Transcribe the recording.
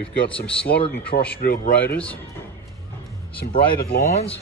We've got some slotted and cross-drilled rotors, some braided lines.